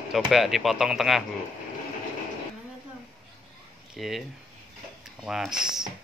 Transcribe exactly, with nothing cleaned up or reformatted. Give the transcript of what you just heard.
Coba dipotong tengah, Bu. Oke. Awas.